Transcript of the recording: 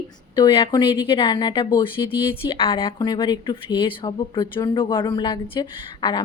তো এখন এইদিকে রান্নাটা বসিয়ে দিয়েছি, আর এখন এবার একটু ফ্রেশ হব, প্রচণ্ড গরম লাগছে। আর।